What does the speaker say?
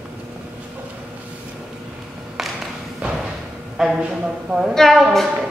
I use my card. Out.